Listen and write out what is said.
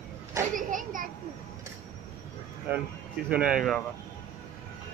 পিছনে আইবে আবার।